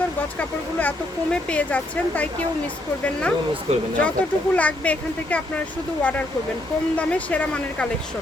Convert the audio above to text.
গজ কাপড়গুলো এত কমে পেয়ে যাচ্ছেন, তাই কেউ মিস করবেন না। কেউ মিস করবেন না। যতটুকু লাগবে এখান থেকে আপনারা শুধু অর্ডার করবেন, কম দামে সেরা মানের কালেকশন।